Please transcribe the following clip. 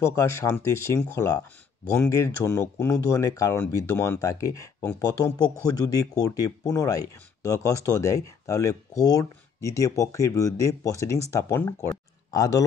প্রকার শান্তি শৃঙ্খলা ভঙ্গের জন্য কোনো ধরনের কারণ বিদ্যমান থাকে এবং প্রথম পক্ষ যদি কোর্টে পুনরায় দরখাস্ত দেয়, তাহলে কোর্ট দ্বিতীয় পক্ষের বিরুদ্ধে প্রসিডিং স্থাপন করে। আদালত।